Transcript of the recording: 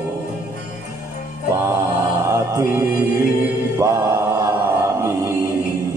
八天八面。